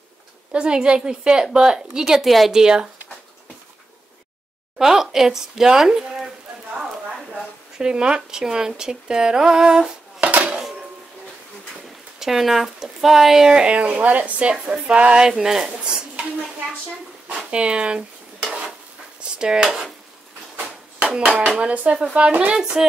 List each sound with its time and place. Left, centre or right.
0.5 s speech: right; by 2.6 s centre
2.6 s speech: centre
4.7 s speech: centre
7.3 s speech: centre
10.2 s dishes: right
12.2 s speech: centre
13.7 s speech: right
17.5 s dishes: right
19.3 s speech: centre
21.0 s hands: centre
21.5 s speech: right
22.8 s speech: centre